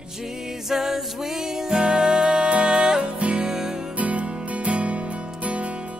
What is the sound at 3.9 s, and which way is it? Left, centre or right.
Music, right.